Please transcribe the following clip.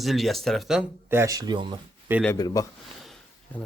Mənzil yiyəsi tərəfdən dəyişiklik olunub. Belə bir bax.